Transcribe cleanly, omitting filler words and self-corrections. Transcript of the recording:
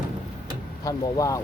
ท่านบอกว่า